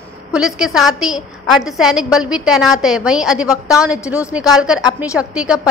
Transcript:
Police के साथ ही अर्धसैनिक बल भी तैनात है। वहीं अधिवक्ताओं ने जुलूस निकालकर अपनी शक्ति का।